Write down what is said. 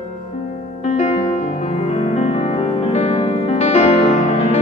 (no speech)